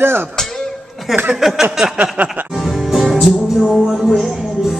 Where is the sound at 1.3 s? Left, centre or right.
Centre.